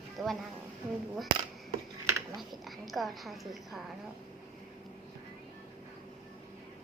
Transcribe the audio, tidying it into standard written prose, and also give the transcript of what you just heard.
ตัวนางไม่รู้ มาผิดอันก็ทาสีขาวเนาะ